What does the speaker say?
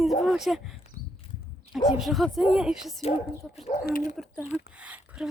Nie się, gdzie przechodzenie i wszyscy mówią: dobry dan, dobry dan. Kurwa.